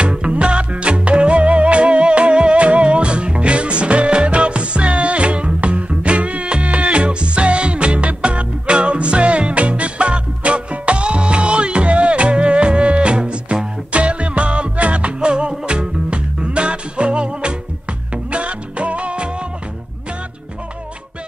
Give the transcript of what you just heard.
not to hold. Instead of saying, hear you saying in the background, saying in the background, oh yes. Tell him I'm not home, not home, not home, not home.